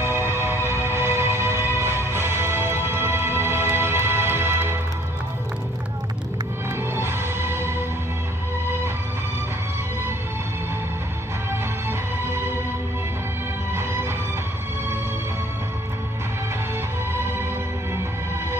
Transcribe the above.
(no speech)